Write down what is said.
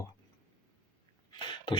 Так.